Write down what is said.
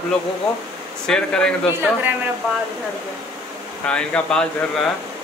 लोगों को शेयर करेंगे दोस्तों। लग रहा है मेरा बाल झड़ गया। हाँ, इनका बाल झड़ रहा है।